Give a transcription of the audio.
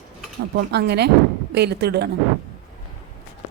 അപ്പം അങ്ങനെ വെയിലത്തിടുകയാണ്.